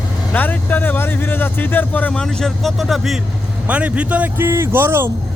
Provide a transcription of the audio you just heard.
নারীর টানে বাড়ি ফিরে যাচ্ছে। ঈদের পরে মানুষের কতটা ভিড়, মানে ভিতরে কি গরম।